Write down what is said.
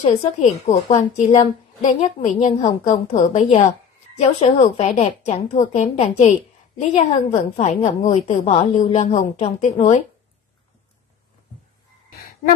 Sự xuất hiện của Quan Chi Lâm, đệ nhất mỹ nhân Hồng Kông thuở bấy giờ. Dẫu sở hữu vẻ đẹp chẳng thua kém đàn chị, Lý Gia Hân vẫn phải ngậm ngùi từ bỏ Lưu Loan Hùng trong tiếc nuối. Năm.